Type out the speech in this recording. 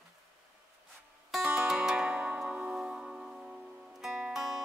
(no speech)